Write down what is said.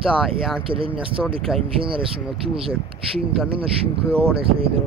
E anche la linea storica in genere sono chiuse almeno 5 ore credo.